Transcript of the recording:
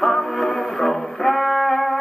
Monroe.